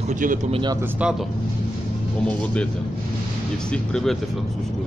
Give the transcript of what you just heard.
Хотіли поміняти стадо, омолодити і всіх привити французькою.